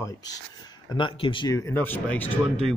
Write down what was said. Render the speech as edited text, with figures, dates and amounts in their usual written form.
Pipes, and that gives you enough space to undo